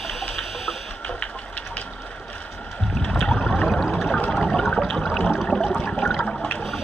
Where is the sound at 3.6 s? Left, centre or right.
Centre.